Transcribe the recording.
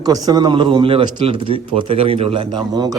കുറച്ച് സമയം നമ്മൾ റൂമിൽ റെസ്റ്റിലെടുത്തിട്ട് പുറത്തേക്ക് ഇറങ്ങിയിട്ടുള്ള എന്റെ അമ്മ.